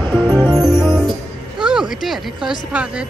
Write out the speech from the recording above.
Oh, it did. It closed the pot lid.